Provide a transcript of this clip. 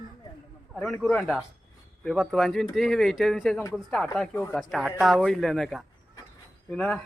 അരമണിക്കൂർ വേണ്ട, ഒരു 10-15 മിനിറ്റ് വെയിറ്റ് ചെയ്തതിന് ശേഷം നമുക്കൊന്ന് സ്റ്റാർട്ടാക്കി നോക്കാം, സ്റ്റാർട്ടാവോ ഇല്ലെന്നൊക്കെ. പിന്നെ.